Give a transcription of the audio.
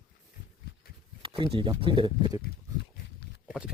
풀인지 그냥 풀인데 이렇게 똑같이.